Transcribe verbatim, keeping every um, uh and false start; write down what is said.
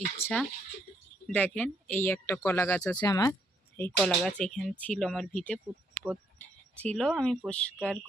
ইচ্ছা। দেখেন, এই একটা কলা গাছ আছে আমার। এই কলা গাছ এখানে ছিল, আমার ভিটে ছিল, আমি পরিষ্কার।